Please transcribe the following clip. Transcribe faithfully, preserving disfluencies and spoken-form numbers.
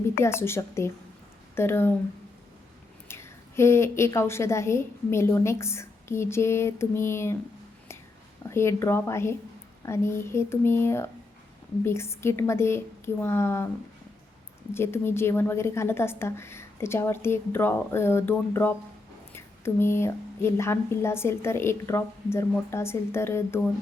भीती असू शकते. तर हे एक औषध आहे मेलोनेक्स, की जे तुम्ही हे ड्रॉप आहे आणि हे तुम्ही बिस्किटमध्ये किंवा जे तुम्ही जेवण वगैरे घालत असता त्याच्यावरती एक ड्रॉ दोन ड्रॉप तुम्ही, हे लहान पिल्लं असेल तर एक ड्रॉप, जर मोठा असेल तर दोन.